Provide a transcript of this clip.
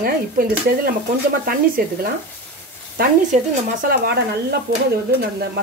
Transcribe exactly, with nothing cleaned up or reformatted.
இப்போ இந்த ஸ்டேஜில் நம்ம கொஞ்சமாக தண்ணி சேர்த்துக்கலாம். தண்ணி சேர்த்து இந்த மசாலா வாடை நல்லா போகும். இது வந்து அந்த.